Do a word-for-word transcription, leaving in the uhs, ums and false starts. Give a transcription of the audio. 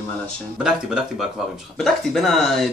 מה לעשן. בדקתי, בדקתי באקווריום שלך. בדקתי בין ה...